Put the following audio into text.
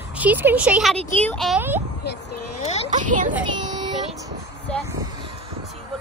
She's going to show you how to do a handstand. A handstand. Okay. Ready, set. So you want